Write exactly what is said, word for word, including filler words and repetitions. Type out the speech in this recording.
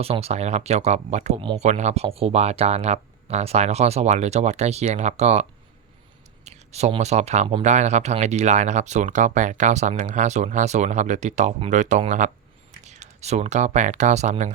สงสัยนะครับ เกี่ยวกับวัตถุมงคลนะครับของครูบาอาจารย์นะครับสายนครสวรรค์หรือจังหวัดใกล้เคียงนะครับ ก็ ส่งมาสอบถามผมได้นะครับ ทาง ไอ ดี ไลน์ นะครับ ศูนย์ เก้า แปด เก้า สาม หนึ่ง ห้า ศูนย์ ห้า ศูนย์ นะครับ หรือติดต่อผมโดยตรงนะครับ ศูนย์ เก้า แปด เก้า สาม หนึ่ง